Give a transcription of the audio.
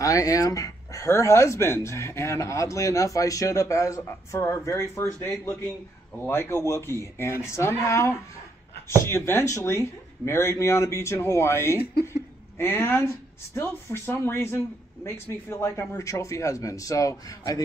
I am her husband, and oddly enough, I showed up as for our very first date looking like a Wookiee, and somehow she eventually married me on a beach in Hawaii, and still for some reason makes me feel like I'm her trophy husband. So I think.